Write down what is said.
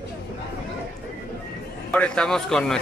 Ahora estamos con